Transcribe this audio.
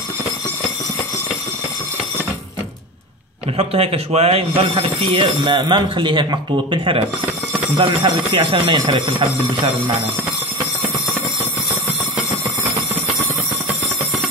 بنحطه هيك شوي ونضل نحرك فيه، ما بنخليه هيك محطوط، بنحرق، نضل نحرك فيه عشان ما ينحرق الحب البشار اللي معنا.